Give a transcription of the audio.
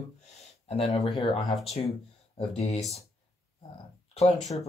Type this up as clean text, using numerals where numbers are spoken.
And then over here I have two of these clone trooper.